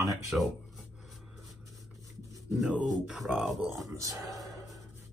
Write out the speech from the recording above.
On it, so no problems.